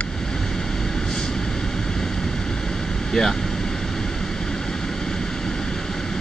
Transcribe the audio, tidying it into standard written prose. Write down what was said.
Yeah.